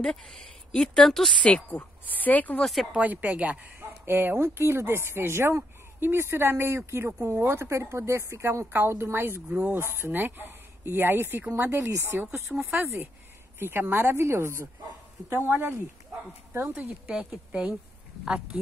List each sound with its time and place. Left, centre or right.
0.0 s a woman's voice: centre
1.4 s speech: left
2.6 s a woman's voice: centre
3.0 s speech: right
3.8 s speech: right
9.5 s speech: right
9.8 s speech: right
13.6 s speech: right
17.0 s speech: centre